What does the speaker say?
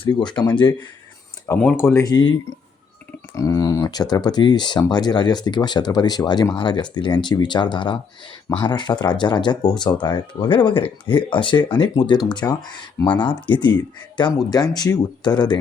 दुसरी गोष्ट म्हणजे अमोल कोल्हे ही छत्रपती संभाजीराजे असतील किंवा छत्रपती शिवाजी महाराज असतील यांची विचारधारा महाराष्ट्रात राज्याराज्यात पोहोचवत आहेत वगैरे वगैरे. हे असे अनेक मुद्दे तुमच्या मनात येतील. त्या मुद्द्यांची उत्तरं.